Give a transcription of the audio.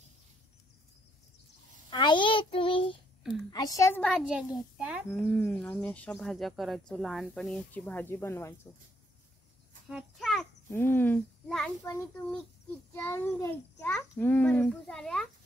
आई, तुम्ही अशाच भाज्या घेता? आम्ही अशा भाज्या करायचो लहानपणी, याची भाजी बनवायचो. ह्याच्यात? लहानपणी तुम्ही किचन घ्यायच्या भरपूर साऱ्या.